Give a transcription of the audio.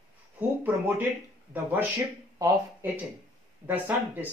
Who promoted the worship of Aten, the sun disk?